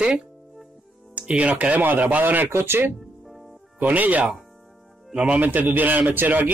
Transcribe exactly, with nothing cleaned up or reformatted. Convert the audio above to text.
Y que nos quedemos atrapados en el coche con ella. Normalmente tú tienes el mechero aquí.